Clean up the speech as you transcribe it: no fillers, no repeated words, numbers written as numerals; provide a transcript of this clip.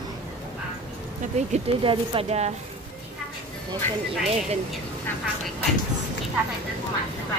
Lebih gede daripada 7-Eleven.